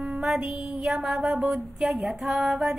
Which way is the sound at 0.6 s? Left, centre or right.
Centre.